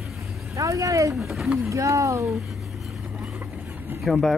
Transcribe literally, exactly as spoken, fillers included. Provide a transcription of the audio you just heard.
Now we gotta go. Come back.